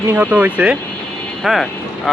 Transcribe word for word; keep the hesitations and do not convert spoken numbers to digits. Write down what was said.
নিহত হয়েছে। হ্যাঁ।